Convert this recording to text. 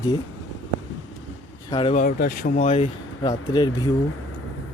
12:30টার সময় রাত্রের ভিউ।